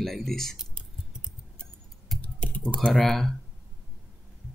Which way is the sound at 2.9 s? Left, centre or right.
Centre.